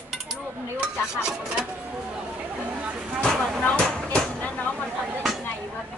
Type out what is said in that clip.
ลูกนิ้วจะหักหมดแล้ว บอกน้องมันเก่งนะน้องมันทำได้ยังไงวะ